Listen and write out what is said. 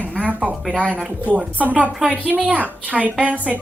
งหน้าต่อไปได้นะทุกคนสำหรับใครที่ไม่อยากใช้แป้งเซต